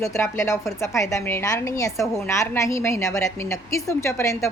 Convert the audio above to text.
तर आपल्याला ऑफरचा फायदा मिळणार नाही असं होणार नाही. महिन्याभरात मी नक्कीच तुमच्यापर्यंत.